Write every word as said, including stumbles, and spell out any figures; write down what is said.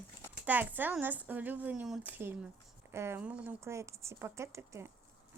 Так, це у нас улюблені мультфільми. Е, Ми будемо клеїти ці пакетики.